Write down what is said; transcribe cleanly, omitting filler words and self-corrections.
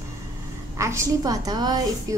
Actually பார்த்தா if you